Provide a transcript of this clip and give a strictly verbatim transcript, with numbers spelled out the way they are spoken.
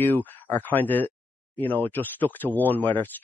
You are kind of, you know, just stuck to one, whether it's